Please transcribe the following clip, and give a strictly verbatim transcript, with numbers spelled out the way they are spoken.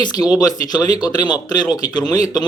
Київській області чоловік отримав три роки тюрми, тому.